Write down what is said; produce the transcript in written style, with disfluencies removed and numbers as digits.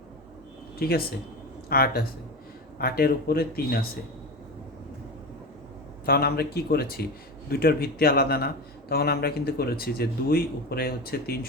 ঠিক আছে, 8 আছে, 8-এর উপরে 3 আছে। তখন আমরা কি করেছি, দুটোর ভিত্তি আলাদা না, তখন আমরা কিন্তু করেছি যে 2 উপরে হচ্ছে 3।